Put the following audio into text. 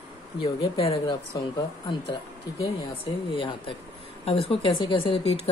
ये हो गया पैराग्राफ सॉन्ग का अंतरा, ठीक है, यहाँ से यहाँ तक। अब इसको कैसे कैसे रिपीट।